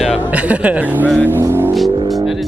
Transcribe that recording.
Yeah. Pretty bad.